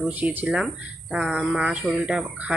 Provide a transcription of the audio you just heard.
বসিয়েছিলাম। তা মা শরীরটা খারাপ।